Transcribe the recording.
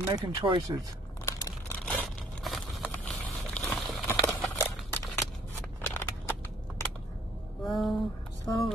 Making choices. Slow, slow.